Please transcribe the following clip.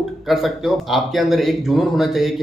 कर सकते हो। आपके अंदर एक जुनून होना चाहिए कि।